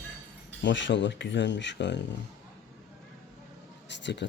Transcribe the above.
Maşallah güzelmiş galiba. İstek.